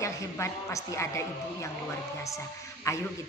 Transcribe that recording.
Yang hebat pasti ada ibu yang luar biasa. Ayo kita.